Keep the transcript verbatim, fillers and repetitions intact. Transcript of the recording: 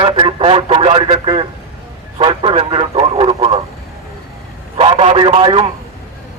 ഇപ്പോൾ തൊഴിലാളികൾക്ക് സ്വല്പമെങ്കിലും തൊഴിൽ കൊടുക്കുന്നത്. സ്വാഭാവികമായും.